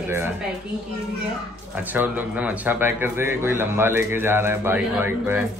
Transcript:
Packing की हुई है। अच्छा, वो लोग एकदम अच्छा पैक करते हैं, कोई लंबा लेके जा रहा है बाइक वाइक पे।